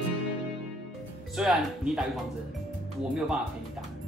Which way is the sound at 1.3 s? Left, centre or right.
Centre.